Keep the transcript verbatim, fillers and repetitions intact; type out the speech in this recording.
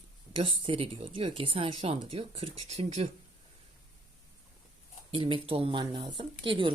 gösteriliyor. Diyor ki sen şu anda diyor kırk üçüncü ilmekte olman lazım. Geliyorum.